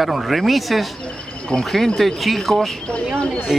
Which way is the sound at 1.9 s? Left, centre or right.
Centre.